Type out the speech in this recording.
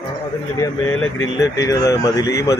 അതിന്റെ മേലെ ഗ്രില്ല് ഇട്ടിരിക്കുന്നത് മതിൽ, ഈ മതിൽ.